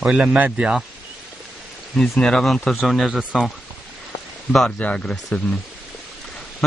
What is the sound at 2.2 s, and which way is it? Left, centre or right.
Speech, centre.